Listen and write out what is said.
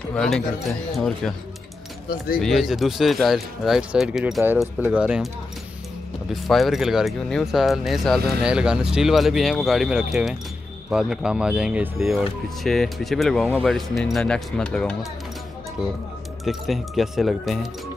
Welding करते हैं और क्या। तो ये जो दूसरे tyre right side के जो टायर है उस पर लगा रहे हैं हम, अभी फाइबर के लगा रहे हैं क्योंकि नए साल में नए लगाने, स्टील वाले भी हैं वो गाड़ी में रखे हुए हैं, बाद में काम आ जाएंगे इसलिए। और पीछे भी लगवाऊंगा बट इसमें नेक्स्ट मंथ लगाऊंगा, तो देखते हैं कैसे लगते हैं।